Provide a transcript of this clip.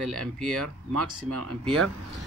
الامبير، maximum ampere.